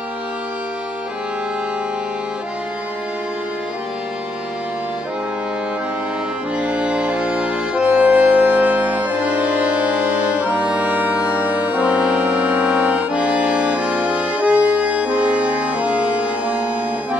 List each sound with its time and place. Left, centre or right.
6.6 s accordion: right